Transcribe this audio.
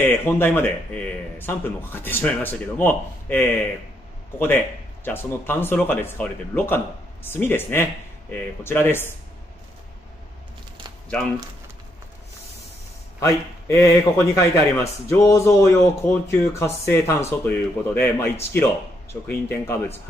本題まで、3分もかかってしまいましたけども、ここでじゃあその炭素ろ過で使われているろ過の炭ですね、こちらです。じゃん。はい、ここに書いてあります。醸造用高級活性炭素ということで、1キロ食品添加物。